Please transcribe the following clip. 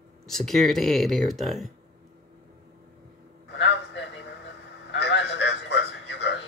Security had everything. When I was there, they were looking. They just asked questions. You guys.